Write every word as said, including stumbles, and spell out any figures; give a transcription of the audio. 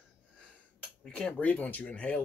You can't breathe once you inhale.